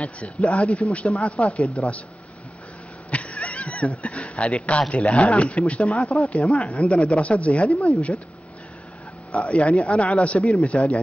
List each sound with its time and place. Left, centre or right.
0.0 s speech: left
3.1 s speech: left
7.7 s speech: centre
9.3 s speech: left